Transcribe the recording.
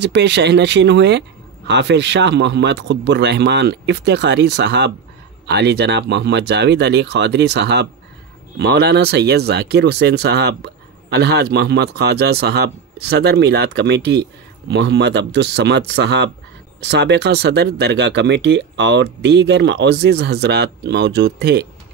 पे शहनशीन हुए हाफिज़ शाह मोहम्मद खुतबुर रहमान इफ्तिखारी साहब, आली जनाब मोहम्मद जावेद अली क़ादरी साहब, मौलाना सैयद ज़ाकिर हुसैन साहब, अलहाज मोहम्मद ख्वाजा साहब, सदर मिलाद कमेटी मोहम्मद अब्दुल समद साहब, साबिक़ा सदर दरगाह कमेटी और दीगर मुअज़्ज़िज़ हज़रात मौजूद थे।